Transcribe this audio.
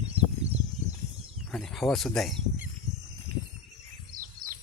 आणि हवासुद्धा आहे.